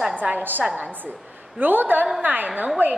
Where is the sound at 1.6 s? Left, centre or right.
Right.